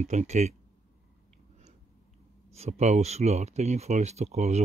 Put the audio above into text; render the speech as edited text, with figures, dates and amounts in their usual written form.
Anche zapavo su l'orto e vien fuori sto coso.